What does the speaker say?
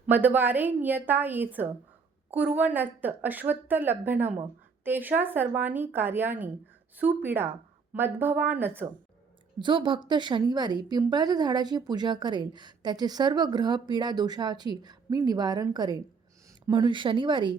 मद्वारे नियता येच कुर्वन्त्यश्वत्थलभ्यनम तेषां सर्वाणि कार्याणि सुपीडा मद्भवा नच. जो भक्त शनिवारी पिंपळाच्या झाडाची पूजा करेल त्याचे सर्व ग्रह पीडा दोषाची मी निवारण करेन. म्हणून शनिवारी.